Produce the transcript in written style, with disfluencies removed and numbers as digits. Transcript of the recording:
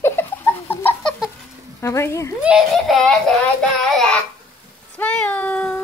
How about you? Smile.